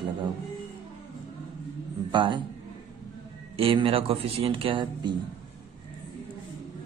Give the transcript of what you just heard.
लगा हुआ, बाय ए मेरा कोफिशिएंट क्या है, पी।